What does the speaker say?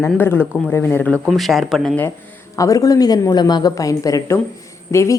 நண்பர்களுக்கும் உறவினர்களுக்கும் ஷேர் பண்ணுங்கள். அவர்களும் இதன் மூலமாக பயன்பெறட்டும். தேவி.